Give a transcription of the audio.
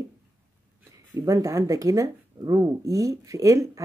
يبقى انت عندك هنا rho e في L.